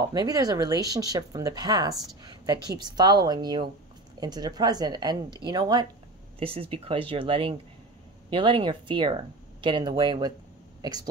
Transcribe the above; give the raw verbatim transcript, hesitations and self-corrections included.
Maybe there's a relationship from the past that keeps following you into the present. And you know what? This is because you're letting you're letting your fear get in the way with exploring.